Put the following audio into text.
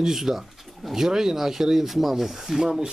Иди сюда. Героин, а героин с маму. Маму.